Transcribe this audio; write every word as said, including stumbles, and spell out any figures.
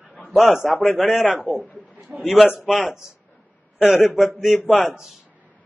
બસ આપણે ગણ્યા રાખો, દિવસ પાંચ અને પત્ની પાંચ.